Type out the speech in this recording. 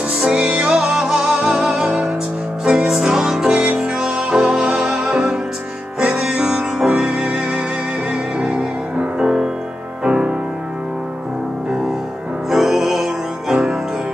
To see your heart, please don't keep your heart hidden away. You're a wonder.